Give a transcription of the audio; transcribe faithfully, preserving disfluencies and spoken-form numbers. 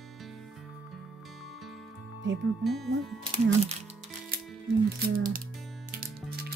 Paper bag, yeah. And uh,